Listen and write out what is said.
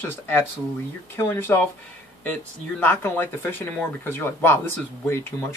Just absolutely, you're killing yourself. You're not going to like the fish anymore because you're like, wow, this is way too much.